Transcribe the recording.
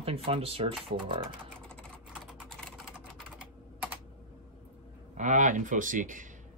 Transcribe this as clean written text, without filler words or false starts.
Something fun to search for. Ah, InfoSeek.